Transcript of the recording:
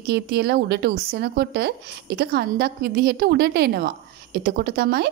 එකේ තියලා උඩට උස්සනකොට ඒක කන්දක් විදිහට උඩට එනවා. එතකොට තමයි.